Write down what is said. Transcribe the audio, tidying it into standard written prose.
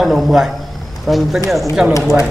Lầu 10. Vâng, tất nhiên là cũng trong lầu 10.